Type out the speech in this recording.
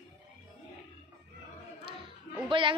ऊपर जाके।